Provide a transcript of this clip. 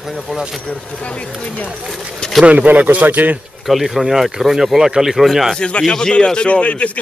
Χρόνια πολλά, Κωστάκη. Καλή χρονιά, χρόνια πολλά, καλή χρονιά. Υγεία σε όλους.